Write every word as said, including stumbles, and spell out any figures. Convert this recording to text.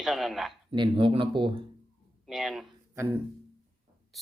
เท่านั้นล่ะ เน้นหกเนาะปู แม่น อัน